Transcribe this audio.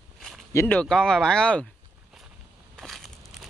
Dính được con rồi bạn ơi.